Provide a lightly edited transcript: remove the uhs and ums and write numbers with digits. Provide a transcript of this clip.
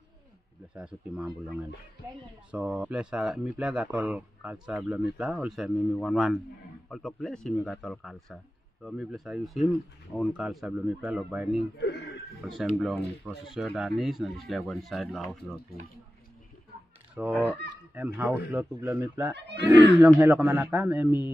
Mipla sa sutim ambu long en. So mipla gat ol kalsa blo mipla, olsem yumi wan wan ol tok ples yumi gat ol kalsa. So mipla sa yusim own kalsa blo mipla lo bainim olsem bilong processio, danis na disla i go insait lo haus lotu. So em haus lotu blo mipla long hia lo Kamanakam, em i